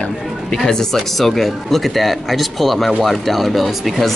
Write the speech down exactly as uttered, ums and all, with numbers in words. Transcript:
Because it's like so good. Look at that. I just pulled out my wad of dollar bills because